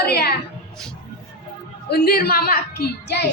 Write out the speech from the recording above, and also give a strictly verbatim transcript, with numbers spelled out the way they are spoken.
या. उंदीर मामा की जय.